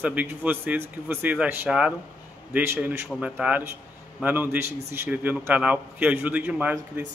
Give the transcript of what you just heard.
Saber de vocês o que vocês acharam, deixa aí nos comentários, mas não deixe de se inscrever no canal porque ajuda demais o crescimento.